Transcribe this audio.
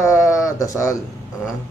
Dasal. Ah.